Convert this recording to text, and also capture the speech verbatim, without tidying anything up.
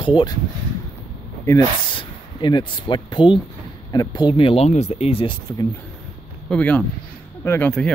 Caught in its in its like pull, and it pulled me along. It was the easiest freaking. Where are we going? We're not going through here.